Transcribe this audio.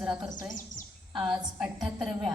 साजरा करतोय. आज 78व्या.